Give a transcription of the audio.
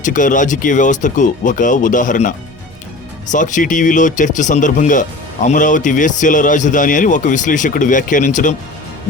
రాజకీయ వ్యవస్థకు ఒక ఉదాహరణ. సాక్షి టీవీలో చర్చ సందర్భంగా అమరావతి వేశ్యల రాజధాని అని ఒక విశ్లేషకుడు వ్యాఖ్యానించడం.